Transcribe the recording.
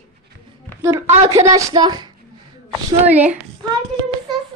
Dur arkadaşlar. Şöyle. Parkurumuz.